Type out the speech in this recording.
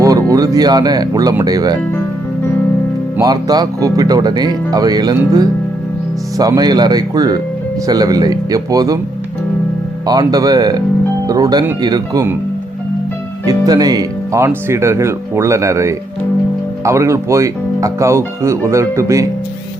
ஓர் உறுதியான உள்ளமுடையவர். மார்த்தா கூப்பிட்டவுடனே அவர் எழுந்து சமையலறைக்குள் செல்லவில்லை. எப்போதும் ஆண்டவருடன் இருக்கும் இத்தனை ஆண் சீடர்கள் உள்ளனரே, அவர்கள் போய் அக்காவுக்கு உதவட்டுமே.